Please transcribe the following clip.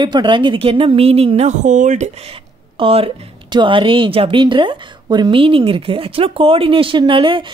பண்ணுறாங்க. இதுக்கு என்ன மீனிங்னா hold R to arrange அப்படின்ற ஒரு மீனிங் இருக்குது. ஆக்சுவலாக கோஆர்டினேஷன்னாலே.